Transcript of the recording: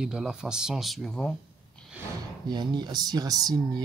De la façon suivante، يعني الصيغة السنية.